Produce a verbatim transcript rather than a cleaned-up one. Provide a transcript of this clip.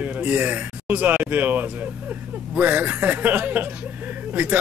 Yeah. Whose idea was it? Well, we